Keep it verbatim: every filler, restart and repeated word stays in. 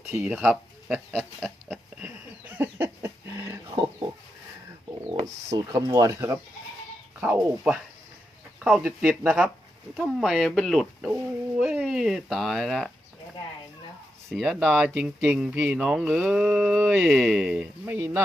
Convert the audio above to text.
ทีนะครับ โอ้โห โอ้สูตรคำนวณนะครับ เข้าไป เข้าติดๆนะครับทำไมเป็นหลุด โอ้ย ตายละ เสียดายเนาะ เสียดายจริง ๆ พี่น้องเอ้ย ไม่น่า